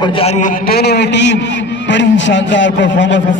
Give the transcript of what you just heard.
जारी है। दोनों ही टीम बड़ी ही शानदार परफॉर्मेंस।